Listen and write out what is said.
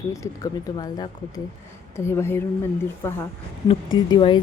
होईल तितकं मी तुम्हाला दाखवते. तर हे बाहेरून मंदिर पहा. नुकतीच दिवाळी.